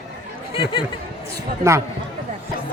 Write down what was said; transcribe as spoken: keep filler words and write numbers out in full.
না।